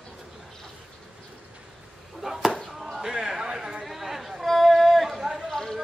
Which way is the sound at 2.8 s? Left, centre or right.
Centre.